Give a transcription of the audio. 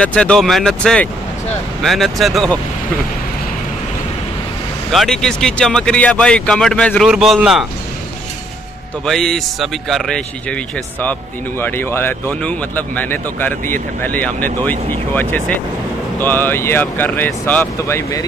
मेहनत से दो, मेहनत से, मेहनत से दो। गाड़ी किसकी चमक रही है भाई, कमेंट में जरूर बोलना। तो भाई सभी कर रहे हैं शीशे वीशे साफ, तीनों गाड़ी वाले दोनों, मतलब मैंने तो कर दिए थे पहले, हमने दो ही थी शो अच्छे से, तो ये अब कर रहे हैं साफ। तो भाई मेरी।